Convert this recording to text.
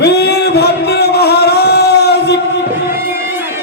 Veerabhadra Maharaj.